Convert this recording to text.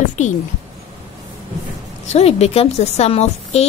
15. So it becomes the sum of A